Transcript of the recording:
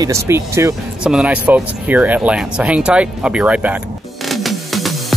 To speak to some of the nice folks here at Lantz. So hang tight, I'll be right back.